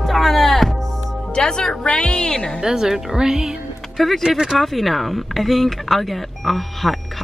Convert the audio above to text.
On us. Desert rain. Desert rain. Perfect day for coffee now. I think I'll get a hot coffee.